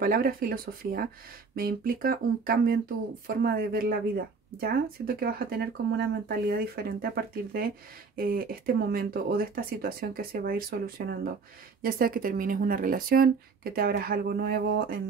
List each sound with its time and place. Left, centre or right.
0.0 s speech: right
8.2 s speech: right